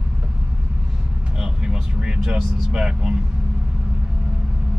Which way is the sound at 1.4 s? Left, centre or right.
Centre.